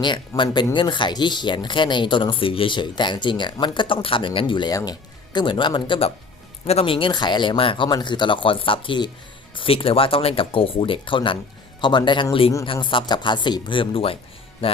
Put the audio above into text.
เนี่ยมันเป็นเงื่อนไขที่เขียนแค่ในตัวหนังสือเฉยๆแต่จริงๆอ่ะมันก็ต้องทำอย่างนั้นอยู่แล้วไงก็เหมือนว่ามันก็แบบไม่ต้องมีเงื่อนไขอะไรมากเพราะมันคือตัวละคร sup ที่ fix เลยว่าต้องเล่นกับโกคูเด็กเท่านั้นเพราะมันได้ทั้งลิงก์ทั้ง sup จาก passive เพิ่มด้วยนะ